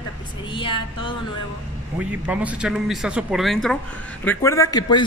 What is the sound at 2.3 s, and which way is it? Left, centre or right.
A man's voice, centre.